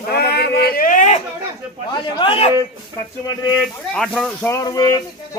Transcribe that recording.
700 18, 16 रुपये.